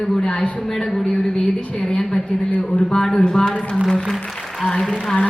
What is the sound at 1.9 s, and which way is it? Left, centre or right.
Speech, left.